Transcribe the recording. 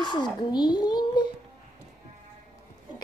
This is green.